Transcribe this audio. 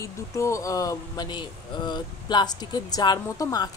দুটো মানে প্লাস্টিকের জার মতো মা।